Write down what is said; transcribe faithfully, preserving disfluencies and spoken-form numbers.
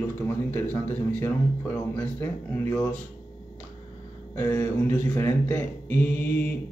Los que más interesantes se me hicieron fueron este, un dios, eh, un dios diferente y.